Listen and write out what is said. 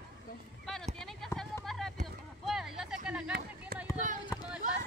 Pero tienen que hacerlo más rápido que se pueda. Yo sé que la cancha aquí no ayuda mucho con el paso.